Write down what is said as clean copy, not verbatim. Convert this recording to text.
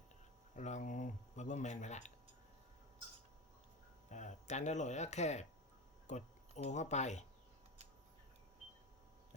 ลอง Bomberman มาละ การดาวน์โหลดก็แค่ กด O เข้าไป